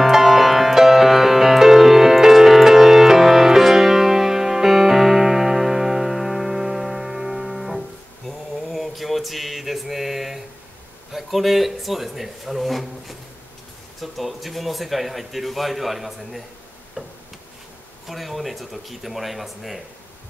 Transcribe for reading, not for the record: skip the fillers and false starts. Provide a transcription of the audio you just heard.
もう気持ちいいですね。はい、これそうですね、ちょっと自分の世界に入っている場合ではありませんね。これをね、ちょっと聞いてもらいますね。